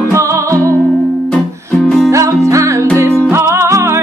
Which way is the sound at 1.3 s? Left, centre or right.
Centre.